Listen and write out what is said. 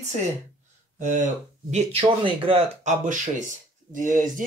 Черные играют АБ6. Здесь